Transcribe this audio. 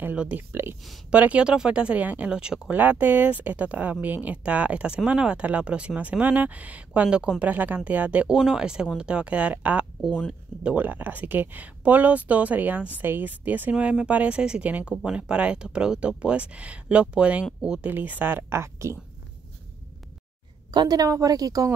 En los displays. Por aquí otra oferta serían en los chocolates. Esta también está esta semana, va a estar la próxima semana. Cuando compras la cantidad de uno, el segundo te va a quedar a $1. Así que por los dos serían $6.19 me parece. Si tienen cupones para estos productos, pues los pueden utilizar aquí. Continuamos por aquí con